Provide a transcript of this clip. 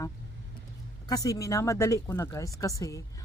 Kasi minamadali ko na, guys, kasi.